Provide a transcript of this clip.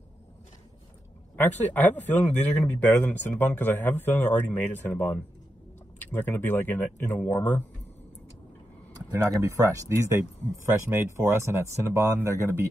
Actually, I have a feeling that these are going to be better than Cinnabon because I have a feeling they're already made at Cinnabon. They're going to be like in a warmer. They're not going to be fresh. These they fresh made for us, and at Cinnabon, they're going to be